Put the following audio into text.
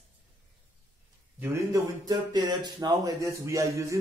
During the winter period, nowadays we are using